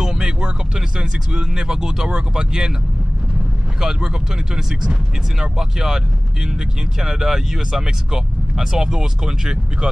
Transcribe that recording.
Don't make World Cup 2026, we'll never go to a World Cup again. Because World Cup 2026, it's in our backyard in Canada, US and Mexico, and some of those countries, because